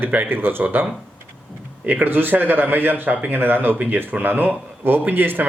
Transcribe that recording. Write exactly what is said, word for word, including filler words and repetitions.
ప్రాక్టికల్గా చూద్దాం. ఇక్కడ చూశారు కదా, అమెజాన్ షాపింగ్ అనే దాన్ని ఓపెన్ చేస్తున్నాను. ఓపెన్ చేసిన.